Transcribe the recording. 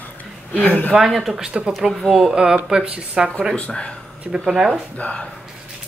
И Ваня только что попробовал пепси с сакурой. Вкусно. Тебе понравилось? Да.